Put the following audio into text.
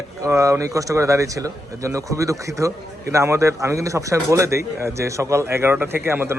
উনি কষ্ট করে দাঁড়িয়েছিল, এর জন্য খুবই দুঃখিত। কিন্তু আমি কিন্তু সবসময় বলে দিই যে সকাল 11টা থেকে আমাদের।